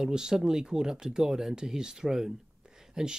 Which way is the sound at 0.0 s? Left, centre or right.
Centre.